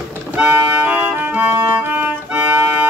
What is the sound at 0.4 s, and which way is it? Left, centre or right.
Music, centre.